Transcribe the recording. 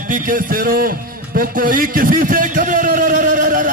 के शेरों तो कोई किसी से कम।